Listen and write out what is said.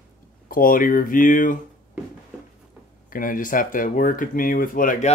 Quality review. Gonna just have to work with me with what I got.